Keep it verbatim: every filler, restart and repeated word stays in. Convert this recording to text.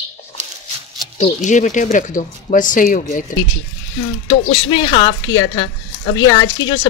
तो ये बेटे अब रख दो, बस सही हो गया, इतनी थी। तो उसमें हाफ किया था। अब ये आज की जो।